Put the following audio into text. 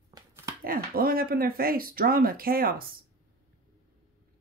Yeah, blowing up in their face. Drama, chaos.